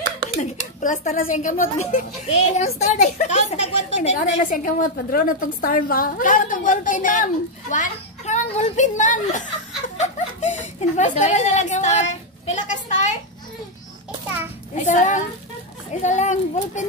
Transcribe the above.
Nagplasta na siyang kamot. Ay, ang star na yun. Count tag 1 to 10. Nag-ana na siyang kamot. Padro na tong star ba? Count tong ballpen, ma'am. 1. Ang ballpen, ma'am. Plasta na siyang kamot. Star. Pila ka star? Isa. Isa lang. Isa lang. Ballpen.